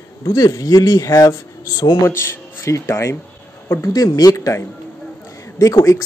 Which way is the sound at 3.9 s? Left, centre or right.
Left.